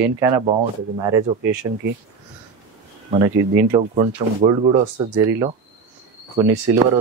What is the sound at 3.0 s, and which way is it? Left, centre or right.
Speech, centre.